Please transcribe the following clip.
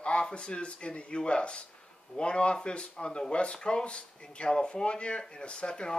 Offices in the U.S. One office on the West Coast in California and a second